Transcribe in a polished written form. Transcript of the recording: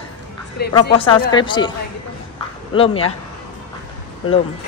Proposal skripsi. Belum ya? Belum.